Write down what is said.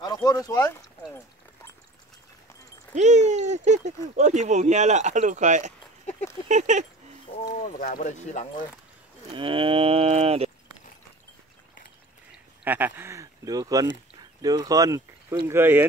เอาละคนสวย โอ้ย ขี้บุกเฮียละ ลูกข่อย โอ้ย บักหลาบ่ได้ขี่หลังเลย เออ เดี๋ยว ดูคน ดูคน เพิ่งเคยเห็น